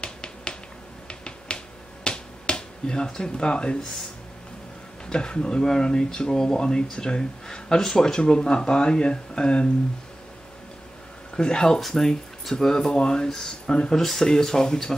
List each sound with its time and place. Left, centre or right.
0.0 s finger snapping: left
3.2 s speech: left
5.1 s speech: left
11.3 s speech: centre